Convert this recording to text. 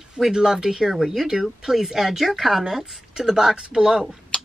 We'd love to hear what you do. Please add your comments to the box below.